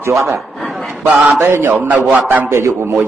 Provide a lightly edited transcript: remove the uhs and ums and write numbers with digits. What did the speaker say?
ជាប់បើអត់ទេញោមនៅវត្តតាំងពីអាយុ6។